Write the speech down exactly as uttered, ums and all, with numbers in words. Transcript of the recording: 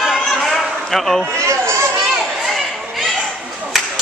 Uh-oh.